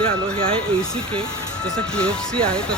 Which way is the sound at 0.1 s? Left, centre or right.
Centre.